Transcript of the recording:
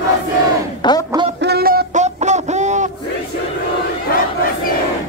Thopgosin le thopgosin.